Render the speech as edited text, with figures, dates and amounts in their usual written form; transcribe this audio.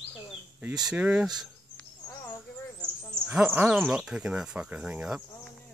Kill him. Are you serious? I'll get rid of him somehow. I'm not picking that fucker thing up.